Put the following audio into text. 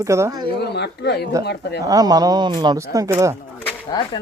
కదా. మనం నడుస్తాం కదా.